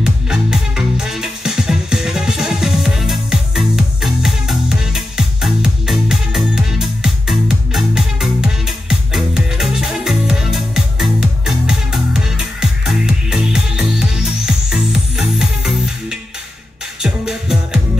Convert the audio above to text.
Anh thề là trái tim. Anh thề là trái tim. Chẳng biết là em.